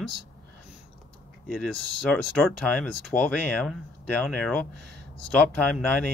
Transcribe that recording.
It is start time is 12 a.m. down arrow. Stop time 9